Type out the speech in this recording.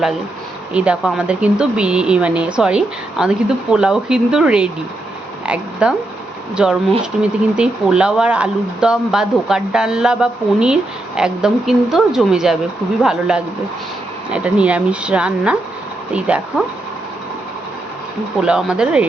লাগে। এই দেখো আমাদের কিন্তু আমাদের কিন্তু পোলাও কিন্তু রেডি একদম। জন্মাষ্টমীতে কিন্তু এই পোলাও আর আলুর দম বা ধোকার ডালনা বা পনির একদম কিন্তু জমে যাবে, খুবই ভালো লাগবে। এটা নিরামিষ রান্না। এই দেখো পোলাও আমাদের।